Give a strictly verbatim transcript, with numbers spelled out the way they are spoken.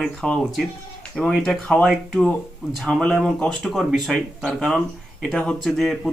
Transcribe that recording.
খাওয়া উচিত এবং এটা খাওয়া একটু ঝামেলা এবং কষ্টকর বিষয়। তার কারণ এটা হচ্ছে যে।